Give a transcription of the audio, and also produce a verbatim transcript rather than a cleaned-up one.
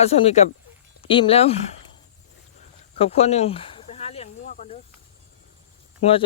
เอาส่ำนี้กับอิ่มแล้วครอบครัวหนึ่ง ไปหาเลี้ยงงัวก่อนเด้อ งัว.